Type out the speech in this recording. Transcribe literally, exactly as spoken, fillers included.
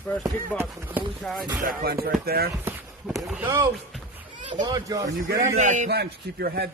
First kickboxing, Muay Thai. That clench right there. Here we go. Come on, Josh. When you get into that clench, keep your head.